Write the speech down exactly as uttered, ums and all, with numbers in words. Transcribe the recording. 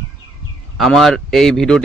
আমার এই ভিডিওটি।